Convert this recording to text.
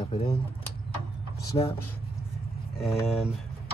Snap it in, snap, and